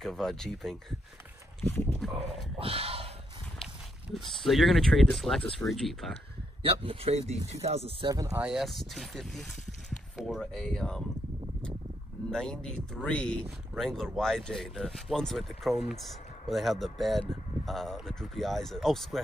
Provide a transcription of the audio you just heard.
Of jeeping. So you're going to trade this Lexus for a Jeep, huh? Yep, I'm going to trade the 2007 IS 250 for a 93 Wrangler YJ, the ones with the chromes where they have the bed, the droopy eyes. Oh, square.